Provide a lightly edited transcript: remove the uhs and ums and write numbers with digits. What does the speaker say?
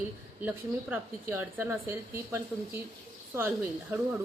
लक्ष्मी प्राप्तीची अडचण असेल ती पण तुमची सॉल्व्ह होईल हळूहळू.